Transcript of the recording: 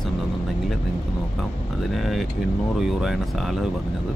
ഉണ്ടെന്നുണ്ടെങ്കിൽ നിങ്ങൾക്ക് നോക്കാം. അതിന് 800 യൂറോയാണ് സാലറി പറഞ്ഞത്.